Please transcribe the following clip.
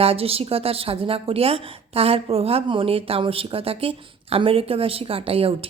রাজসিকতার সাধনা করিয়া তাহার প্রভাব মনের তামসিকতাকে আমেরিকাবাসী কাটাইয়া উঠিল।